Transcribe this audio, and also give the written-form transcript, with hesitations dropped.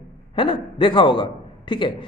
है ना, देखा होगा, ठीक है।